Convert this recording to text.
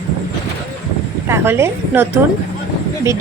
তাহলে নতুন।